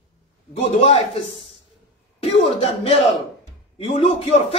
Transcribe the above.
Good wife is pure than mirror. You look your